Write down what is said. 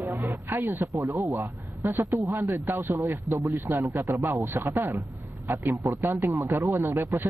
Ayon sa Polo OWWA, nasa 200,000 OFWs na nagtatrabaho sa Qatar at importanteng magkaroon ng representative.